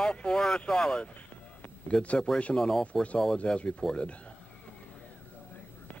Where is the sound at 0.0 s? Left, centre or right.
Centre.